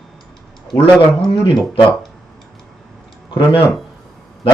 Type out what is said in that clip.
올라갈 확률이 높다. 그러면.